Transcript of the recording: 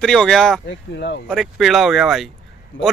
हो गया, एक पीला हो गया और एक पीला हो गया भाई। और।